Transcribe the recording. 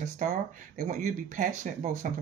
The Star. They want you to be passionate about something.